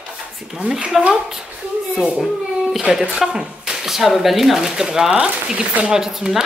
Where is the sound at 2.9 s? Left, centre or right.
Centre.